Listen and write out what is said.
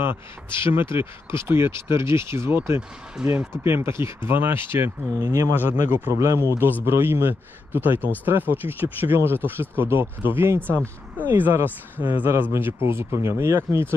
Na 3 metry kosztuje 40 zł, więc kupiłem takich 12. Nie ma żadnego problemu, dozbroimy tutaj tą strefę. Oczywiście przywiążę to wszystko do wieńca. No i zaraz będzie pouzupełnione. I jak mi coś